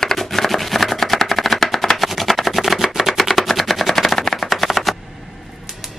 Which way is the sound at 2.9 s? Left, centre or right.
Centre.